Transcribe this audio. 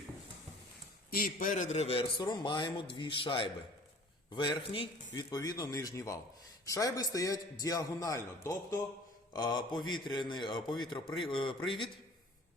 І перед реверсором маємо дві шайби. Верхній, відповідно, нижній вал. Шайби стоять діагонально, тобто повітропривід.